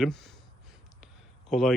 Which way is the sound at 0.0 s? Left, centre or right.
Centre.